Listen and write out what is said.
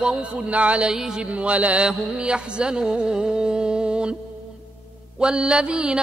خوف عليهم ولا هم يحزنون. والذين.